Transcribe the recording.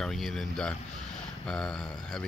Going in and having.